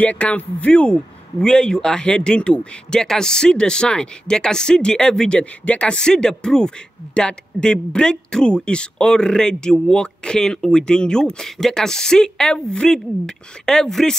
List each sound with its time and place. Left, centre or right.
0.0 s speech: left; by 5.4 s centre
5.4 s speech: left